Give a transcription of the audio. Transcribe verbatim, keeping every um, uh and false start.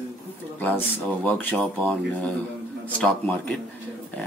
Class uh, workshop on uh, stock market.